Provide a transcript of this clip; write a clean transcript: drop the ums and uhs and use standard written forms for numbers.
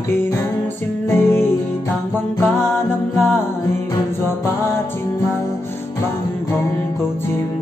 Kei nung sim lei tang bang ka dam lai, hun zua pa chin mal bang hong kou chim.